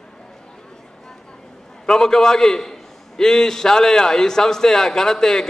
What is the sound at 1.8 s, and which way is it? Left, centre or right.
A man's voice, centre.